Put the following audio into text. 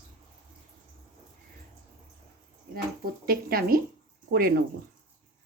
এবার প্রত্যেকটা আমি করে নেব।